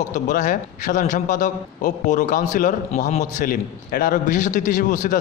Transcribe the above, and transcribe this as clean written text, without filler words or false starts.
বক্তব্য রাখে সাধারণ সম্পাদক ও পৌর কাউন্সিলর মোহাম্মদ সেলিম। এডে আরো বিশেষ অতিথি হিসেবে উপস্থিত।